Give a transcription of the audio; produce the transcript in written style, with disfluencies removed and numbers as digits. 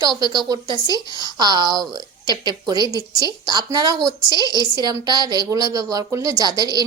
অপেক্ষা করতেছি, tape tape করে দিচ্ছি। তো আপনারা হচ্ছে এই সিরামটা রেগুলার ব্যবহার করলে যাদের